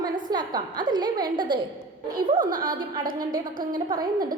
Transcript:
മനസ്സിലാക്കാം, അതല്ലേ വേണ്ടത്? ഇവളൊന്ന് ആദ്യം അടങ്ങണ്ടേന്നൊക്കെ ഇങ്ങനെ പറയുന്നുണ്ട്.